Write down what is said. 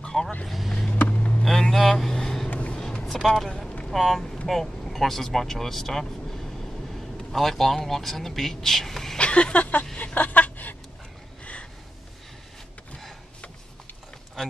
Car. And that's about it. Well, of course, there's a bunch of other stuff. I like long walks on the beach. I